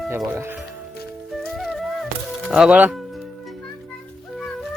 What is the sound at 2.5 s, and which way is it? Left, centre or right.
Speech, centre.